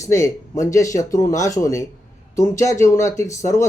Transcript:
दिसणे म्हणजे शत्रुनाश होणे. तुमच्या जीवनातील सर्व.